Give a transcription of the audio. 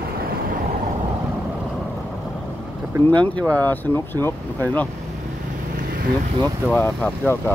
ກໍເປັນເມືອງທີ່ວ່າສະຫງົບສະຫງົບເນາະ ສະຫງົບສະຫງົບ ແຕ່ວ່າຂ້າພະເຈົ້າກໍ